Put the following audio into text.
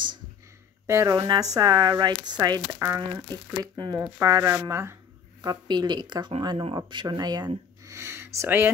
Pero nasa right side ang i-click mo para makapili ka kung anong option. Ayan. So, ayan.